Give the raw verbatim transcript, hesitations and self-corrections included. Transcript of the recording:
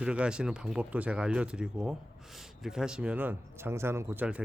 들어가시는 방법도 제가 알려드리고 이렇게 하시면은 장사는 곧잘 될.